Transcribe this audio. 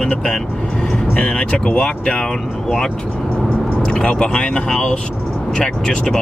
In the pen. And then I took a walk down, walked out behind the house, checked just about